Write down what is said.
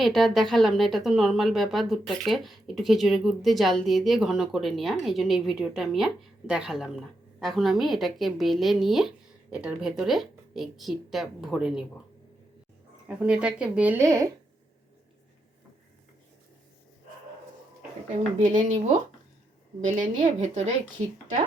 এটা দেখালাম না, এটা তো নর্মাল ব্যাপার, দুধটাকে একটু খেজুরের গুড় দিয়ে জাল দিয়ে দিয়ে ঘন করে নেওয়া, এই জন্য এই ভিডিওটা আমি আর দেখালাম না। এখন আমি এটাকে বেলে নিয়ে এটার ভেতরে এই ক্ষীরটা ভরে নেব। এখন এটাকে বেলে, এটা আমি বেলে নিব, বেলে নিয়ে ভেতরে ক্ষীরটা।